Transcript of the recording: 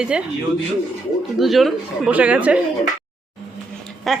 এই যে দুজন বসে গেছে। এক।